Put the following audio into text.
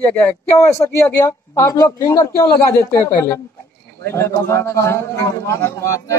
किया गया है, क्यों ऐसा किया गया? आप लोग फिंगर क्यों लगा देते हैं पहले?